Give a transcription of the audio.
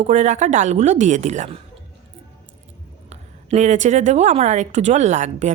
করে রাখা ডালগুলো দিয়ে দিলাম, নেড়ে চেড়ে দেবো। আমার আর একটু জল লাগবে।